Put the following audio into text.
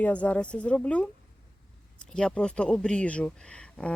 Я зараз і зроблю. Я просто обріжу.